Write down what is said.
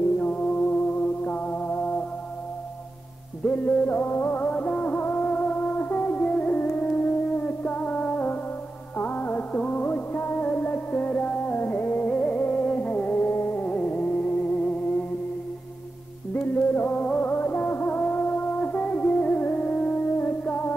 का दिल रो रहा है जिनका आंसू छलक रहे हैं, दिल रो रहा है जिनका।